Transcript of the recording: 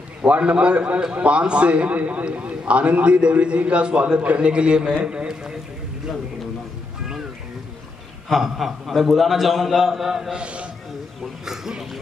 Ward number 5 से आनंदी देवी जी का स्वागत करने के लिए मैं बुलाना चाहूंगा।